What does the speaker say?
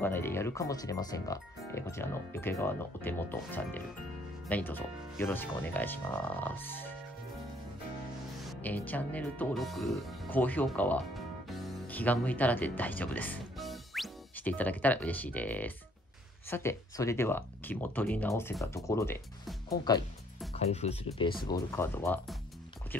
画内でやるかもしれませんが、こちらのよけ側のお手元チャンネル、何卒よろしくお願いします。チャンネル登録、高評価は気が向いたらで大丈夫です。していただけたら嬉しいです。さて、それでは気も取り直せたところで、今回開封するベースボールカードはこちら。